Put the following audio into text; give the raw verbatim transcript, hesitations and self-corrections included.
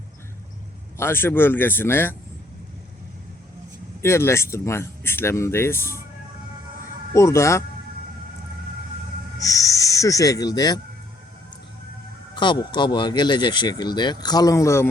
Aşı bölgesine yerleştirme işlemindeyiz. Burada şu şekilde kabuk kabuğa gelecek şekilde kalınlığımız.